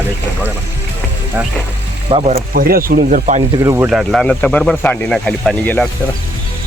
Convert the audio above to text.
बघा ना. हा? बाबा, पर्या सोडून जर पाणी तिकडे उडाडला ना तर बरोबर सांडीना खाली पाणी गेलं असतं ना.